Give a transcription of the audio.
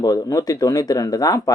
192 தான்.